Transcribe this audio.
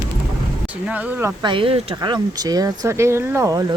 Chỉ nó ư lọ bay ư chả lòng chế cho đây lọ.